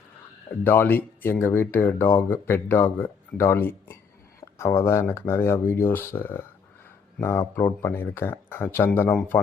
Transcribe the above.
Tally, எங்கள் வீட்டு talk, bed talk tally. அவள் தான் எனக்கு நிறையா வீடியோஸ் நான் அப்லோட் பண்ணியிருக்கேன். சந்தனம்.